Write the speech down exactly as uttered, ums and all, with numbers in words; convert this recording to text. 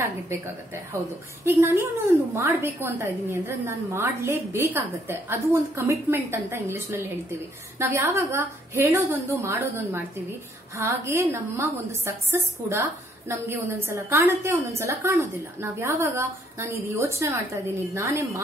ಆಗಿರ್ಬೇಕಾಗತ್ತೆ. ಹೌದು, ಈಗ ನಾನೇನೋ ಒಂದು ಮಾಡ್ಬೇಕು ಅಂತ ಇದ್ದೀನಿ ಅಂದ್ರೆ ನಾನು ಮಾಡ್ಲೇಬೇಕಾಗತ್ತೆ. ಅದು ಒಂದು ಕಮಿಟ್ಮೆಂಟ್ ಅಂತ ಇಂಗ್ಲಿಷ್ ನಲ್ಲಿ ಹೇಳ್ತೀವಿ. ನಾವ್ ಯಾವಾಗ ಹೇಳೋದೊಂದು ಮಾಡೋದೊಂದು ಮಾಡ್ತೀವಿ, ಹಾಗೆ ನಮ್ಮ ಒಂದು ಸಕ್ಸಸ್ ಕೂಡ ನಮ್ಗೆ ಒಂದೊಂದ್ಸಲ ಕಾಣುತ್ತೆ, ಒಂದೊಂದ್ಸಲ ಕಾಣೋದಿಲ್ಲ. ನಾವ್ ಯಾವಾಗ ನಾನು ಇದು ಯೋಚನೆ ಮಾಡ್ತಾ ಇದ್ದೀನಿ, ನಾನೇ.